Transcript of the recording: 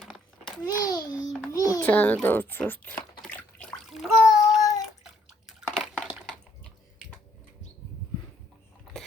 Uçağını da uçurt. Gol.